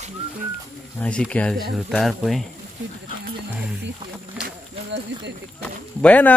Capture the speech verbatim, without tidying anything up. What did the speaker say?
Así que a disfrutar, pues. Buena.